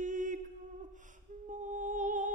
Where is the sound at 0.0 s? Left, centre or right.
Right.